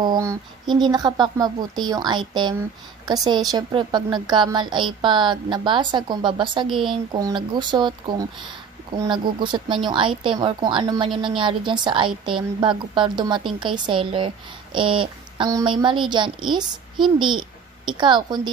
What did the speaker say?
Hindi nakapak mabuti yung item. Kasi syempre pag nagkamal ay pag nabasag, kung babasagin, kung nagusot, kung nagugusot man yung item or kung ano man yung nangyari dyan sa item bago pa dumating kay seller, eh ang may mali dyan is hindi ikaw, kundi